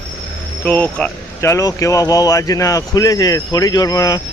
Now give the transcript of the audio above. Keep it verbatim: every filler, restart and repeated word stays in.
તો ચાલો, કેવા ભાવ આજના ખુલે છે થોડી જ વારમાં.